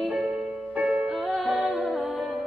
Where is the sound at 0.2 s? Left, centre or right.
Right.